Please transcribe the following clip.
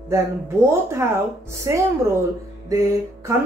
Then both have same role. They